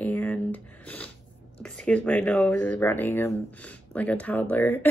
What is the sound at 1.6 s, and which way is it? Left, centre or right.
Speech, centre.